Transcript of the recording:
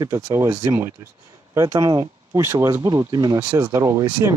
Сыпятся у вас зимой. То есть, поэтому пусть у вас будут именно все здоровые семьи.